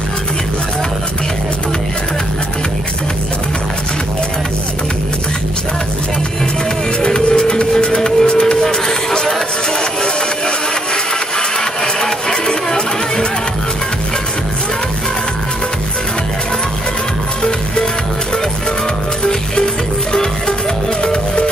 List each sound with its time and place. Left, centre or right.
7.2 s music: left
11.3 s music: left
17.4 s music: left
19.2 s music: left